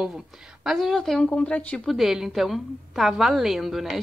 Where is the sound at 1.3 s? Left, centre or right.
Left.